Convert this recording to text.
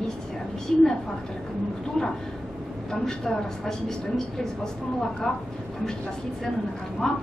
Есть объективные факторы, конъюнктура, потому что росла себестоимость производства молока, потому что росли цены на корма.